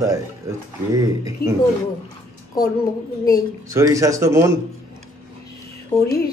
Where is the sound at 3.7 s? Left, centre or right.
Centre.